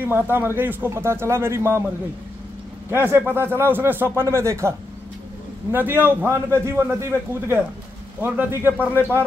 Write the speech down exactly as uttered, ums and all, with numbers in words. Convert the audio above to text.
माता मर गई, उसको पता चला मेरी माँ मर गई। कैसे पता चला? उसने स्वप्न में देखा, नदियां उफान पे थी, वो नदी में कूद गया और नदी के परले पार।